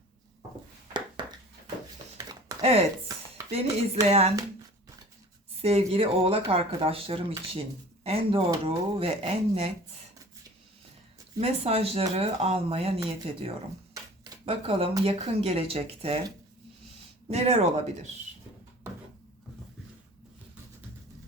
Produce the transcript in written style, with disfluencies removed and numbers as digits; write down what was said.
Evet, beni izleyen sevgili Oğlak arkadaşlarım için en doğru ve en net mesajları almaya niyet ediyorum. Bakalım yakın gelecekte neler olabilir?